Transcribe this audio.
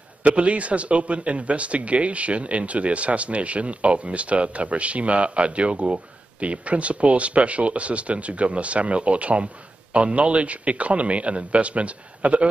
The police has opened investigation into the assassination of Mr. Tavershima Adiogo, the principal special assistant to Governor Samuel Ortom on knowledge, economy and investment at the